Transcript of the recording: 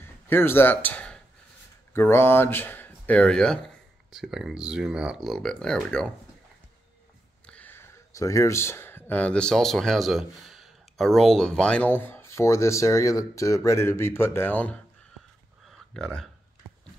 Here's that garage area. Let's see if I can zoom out a little bit. There we go. So here's, this also has a roll of vinyl for this area that ready to be put down. Gotta